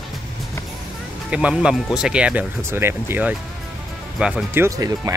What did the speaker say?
Cái mâm mâm của xe Kia đều thực sự đẹp anh chị ơi. Và phần trước thì được mã.